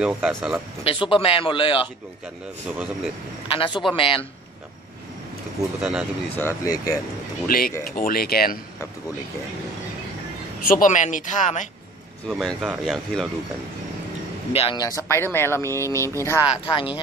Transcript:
อวกาศสหรัฐ เป็นซูเปอร์แมนหมดเลยเหรอ พิชิตดวงจันทร์ได้ประสบความสำเร็จ อันนั้นซูเปอร์แมน ครับตระกูลประธานาธิบดีสหรัฐเลแกนตระกูล เล เลแกน โอเลแกน ครับตระกูลเลแกน ซูเปอร์แมนมีท่าไหม ซูเปอร์แมนก็อย่างที่เราดูกัน อย่างสไปเดอร์แมนเรามีท่าอย่างงี้